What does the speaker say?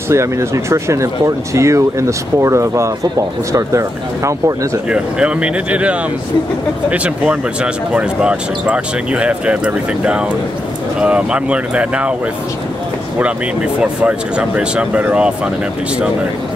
I mean, is nutrition important to you in the sport of football? Let's start there. How important is it? Yeah, I mean, it's important, but it's not as important as boxing. Boxing, you have to have everything down. I'm learning that now with what I'm eating before fights, because I'm better off on an empty stomach.